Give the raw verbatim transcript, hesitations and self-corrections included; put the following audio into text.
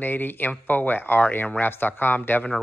eighty, info at r m wraps dot com. Devin or